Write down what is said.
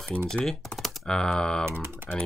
인지.